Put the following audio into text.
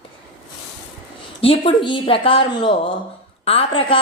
ఇప్పుడు ఈ ప్రకారంలో ఆ ప్రకారం.